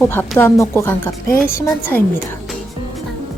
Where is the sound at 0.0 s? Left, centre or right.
Centre.